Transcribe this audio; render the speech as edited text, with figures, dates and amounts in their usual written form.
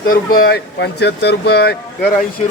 रुपये, 75 रुपये कर, 80.